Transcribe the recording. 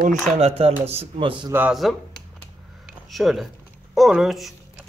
13 anahtarla sıkması lazım. Şöyle 13.